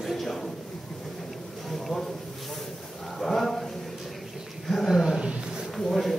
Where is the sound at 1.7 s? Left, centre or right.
Centre.